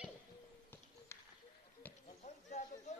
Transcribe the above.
Do końca, do końca.